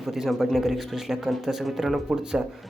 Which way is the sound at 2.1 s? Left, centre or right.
Centre.